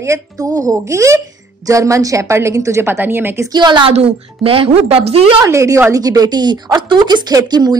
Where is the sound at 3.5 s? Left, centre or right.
Right.